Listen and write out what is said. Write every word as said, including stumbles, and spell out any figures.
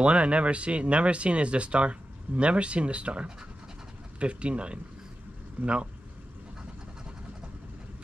One I never see, never seen is the star. Never seen the star. fifty-nine. No.